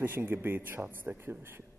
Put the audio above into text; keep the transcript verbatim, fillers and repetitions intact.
Gebetsschatz der Kirche.